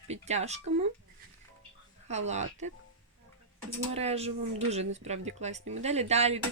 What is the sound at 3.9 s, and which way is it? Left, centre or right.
Speech, centre.